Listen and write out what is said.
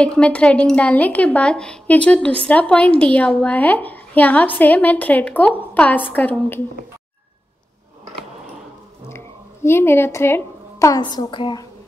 एक में थ्रेडिंग डालने के बाद ये जो दूसरा पॉइंट दिया हुआ है यहाँ से मैं थ्रेड को पास करूँगी। ये मेरा थ्रेड पास हो गया।